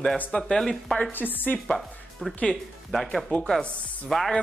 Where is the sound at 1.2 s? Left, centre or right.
Left.